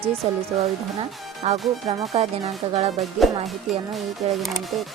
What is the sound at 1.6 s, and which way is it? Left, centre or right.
Speech, centre.